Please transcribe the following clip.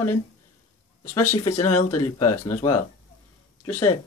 Especially if it's an elderly person as well. Just say,